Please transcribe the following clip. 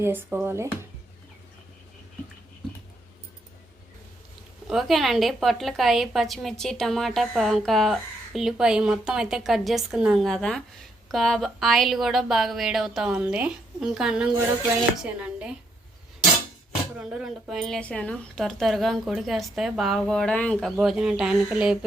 చేసుకోవాలి. ఓకేనండి, పొట్లకాయ, పచ్చిమిర్చి, టమాటా, ఇంకా ఉల్లిపాయ మొత్తం అయితే కట్ చేసుకున్నాం కదా. ఇంకా ఆయిల్ కూడా బాగా వేడవుతూ ఉంది. ఇంకా అన్నం కూడా పొయ్యి వేసానండి. రెండు రెండు పొయ్యిలు వేసాను. త్వర త్వరగా ఇంక ఉడికేస్తాయి. బాగా కూడా ఇంకా భోజనం టైంకి లేపి.